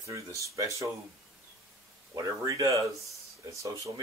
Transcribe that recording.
Through the special whatever he does at social media.